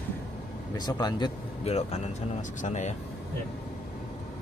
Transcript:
Besok lanjut belok kanan sana, Mas, ke sana ya. Ya.